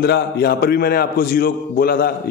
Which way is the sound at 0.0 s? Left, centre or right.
Left.